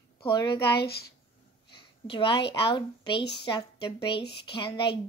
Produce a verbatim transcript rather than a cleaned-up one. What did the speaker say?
Poltergeist. Dry out base after base. Can they?